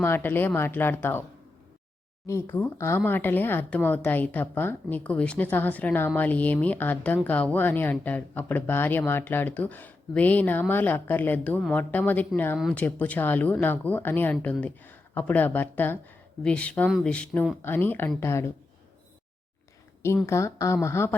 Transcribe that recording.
మాటలే మాట్లాడతావు. నీకు ఆ మాటలే అర్థమవుతాయి తప్ప నీకు విష్ణు సహస్రనామాలు ఏమీ అర్థం కావు అని అంటాడు. అప్పుడు భార్య మాట్లాడుతూ 1000 నామాలు అక్కర్లేదు, మొట్టమొదటి నామం చెప్పు చాలు నాకు అని అంటుంది. అప్పుడు ఆ భర్త విశ్వం విష్ణు అని అంటాడు. ఇంకా ఆ మహా.